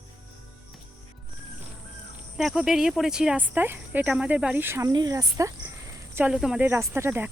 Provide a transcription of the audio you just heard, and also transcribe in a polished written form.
দেখো বেরিয়ে পড়েছি রাস্তায়, এটা আমাদের বাড়ির সামনের রাস্তা। চলো তোমাদের রাস্তাটা দেখ।